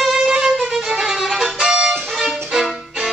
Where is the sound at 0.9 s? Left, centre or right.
Centre.